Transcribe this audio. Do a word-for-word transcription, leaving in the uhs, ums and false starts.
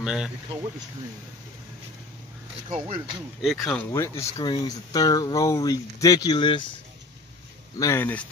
Man. It come with the screen. It come with it too. It come with the screens. The third row ridiculous. Man, this